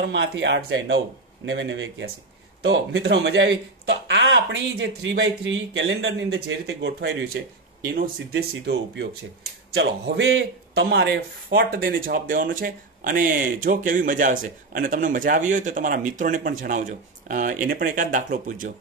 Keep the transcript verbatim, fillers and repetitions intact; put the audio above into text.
માંથી આઠ જાય નવ, નેવે નેવે એક્યાસી. તો મિત્રો, મજા આવી. તો આ આપણી જે three by three કેલેન્ડરની અંદર જે રીતે ગોઠવાઈ રહ્યું છે એનો સીધે સીધો ઉપયોગ છે. ચલો, હવે તમારે ફટ દઈને જવાબ દેવાનો છે અને જો કેવી મજા આવશે. અને તમને મજા આવી હોય તો તમારા મિત્રોને પણ જણાવજો, એને પણ એકાદ દાખલો પૂછજો.